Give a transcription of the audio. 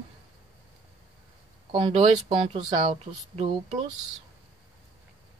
Com 2 pontos altos duplos.